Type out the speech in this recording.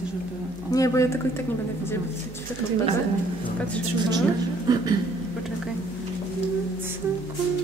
Nie, bo ja tego i tak nie będę widzieć, bo to światło pada. Patrzę. Poczekaj.